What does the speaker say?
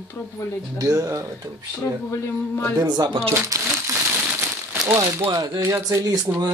Пробовали. Да, это вообще. Пробовали Один запах. Мало. Ой, бо я цей ліс.